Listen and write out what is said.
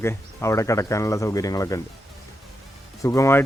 അവിടെ കിടക്കാനുള്ള സൗകര്യങ്ങളൊക്കെ ഉണ്ട്. സുഖമായിട്ട്.